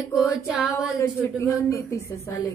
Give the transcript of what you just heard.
को चावल छुटबो नीतीश साले।